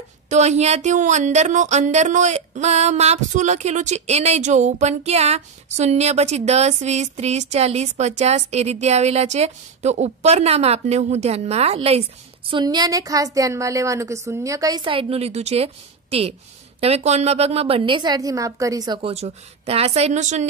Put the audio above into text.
તો અહીંયાથી હું અંદરનો માપ શું લખેલું છે એ નહીં જોવું, પણ ક્યાં 0 પછી 10, 20, 30, 40, 50 એ રીતે આવેલા છે, તો ઉપરના માપને હું ધ્યાનમાં લઈશ. શૂન્યને ખાસ ધ્યાનમાં લેવાનું કે શૂન્ય કઈ સાઈડનું લીધું છે તે. તમે કોણ માપકમાં બંને સાઈડથી માપ કરી શકો છો. તો આ સાઈડનું શૂન્ય.